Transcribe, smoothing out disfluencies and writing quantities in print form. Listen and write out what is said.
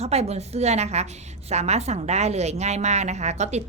เข้าไปบนเสื้อนะคะ สามารถสั่งได้เลยง่ายมากนะคะ ก็ติด